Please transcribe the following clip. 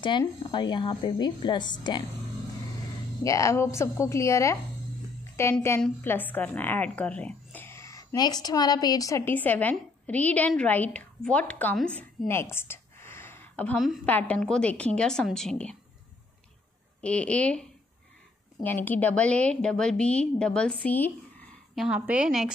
10 और यहाँ पे भी +10। I hope सबको क्लियर है। 10 10 प्लस करना है, ऐड कर रहे हैं। नेक्स्ट हमारा page 37, read and write what comes next. अब हम पैटर्न को देखेंगे और समझेंगे। ए ए यानी कि double A, double B, double C, यहाँ पे नेक्स्ट।